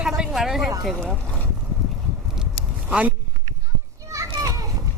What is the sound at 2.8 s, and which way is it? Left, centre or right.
Speech, right.